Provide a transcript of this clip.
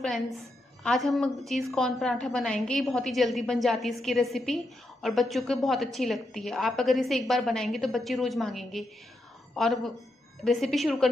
Friends, आज हम cheese corn paratha बनाएंगे। ये बहुत ही जल्दी बन जाती है इसकी रेसिपी और बच्चों को बहुत अच्छी लगती है। आप अगर इसे एक बार बनाएंगे तो बच्चे रोज़ मांगेंगे। और रेसिपी शुरू करने।